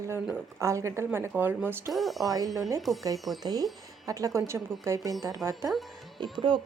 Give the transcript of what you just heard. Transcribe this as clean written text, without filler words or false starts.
ఆలుగడ్డలు మనకు ఆల్మోస్ట్ ఆయిల్లోనే కుక్ అయిపోతాయి. అట్లా కొంచెం కుక్ అయిపోయిన తర్వాత ఇప్పుడు.